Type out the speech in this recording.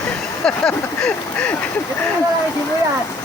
Ito yung malalaki sibuyas.